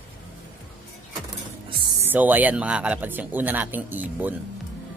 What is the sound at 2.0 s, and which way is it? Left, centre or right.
Speech, centre.